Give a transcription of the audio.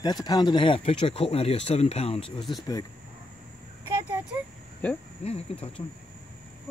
That's a pound and a half. Picture I caught one out here, 7 pounds. It was this big. Can I touch it? Yeah. Yeah, you can touch them.